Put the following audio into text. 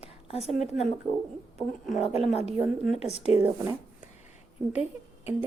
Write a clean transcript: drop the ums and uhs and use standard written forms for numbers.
ആ സമയത്ത് നമുക്ക് ഉപ്പും മുളകെല്ലാം മതിയോ ഒന്ന് ടെസ്റ്റ് ചെയ്ത് നോക്കണേ. എന്നിട്ട്.